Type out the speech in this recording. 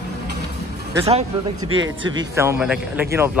This is how it feels like to be filmed, like you know,